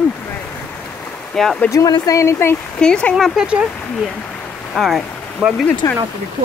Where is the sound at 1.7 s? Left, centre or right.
Left.